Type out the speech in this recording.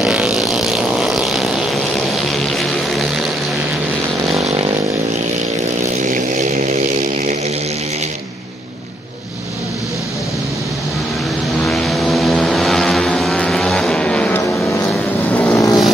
(no speech)